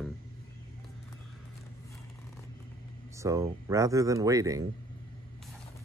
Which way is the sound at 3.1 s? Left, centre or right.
Centre.